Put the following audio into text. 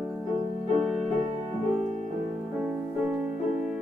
(no speech)